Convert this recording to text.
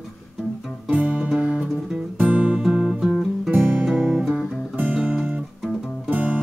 (no speech)